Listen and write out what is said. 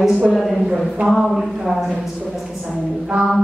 Hay escuelas dentro de fábricas, hay escuelas que están en el campo.